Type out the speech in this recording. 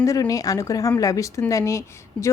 చంద్రుని అనుగ్రహం లభిస్తుందని.